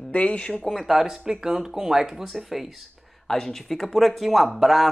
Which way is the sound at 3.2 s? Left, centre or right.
Centre.